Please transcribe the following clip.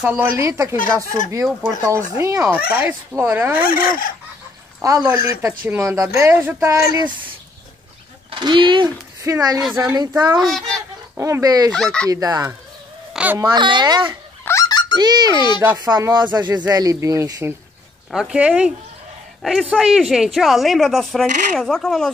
A Lolita que já subiu o portãozinho, ó, tá explorando. A Lolita te manda beijo, Thales. E finalizando então, um beijo aqui do Mané e da famosa Gisele Bündchen, ok? É isso aí, gente, ó, lembra das franguinhas? Ó como elas